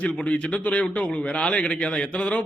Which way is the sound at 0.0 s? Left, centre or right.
Left.